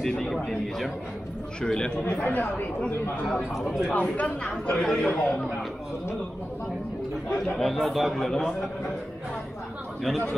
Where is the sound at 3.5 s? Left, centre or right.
Centre.